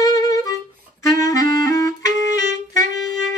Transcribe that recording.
(no speech)